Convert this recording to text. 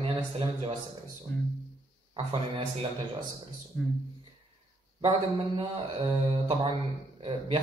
أنا استلمت جواز سفر السوري. عفوا، اني أنا سلمت جواز سفر السوري. بعد منا طبعا.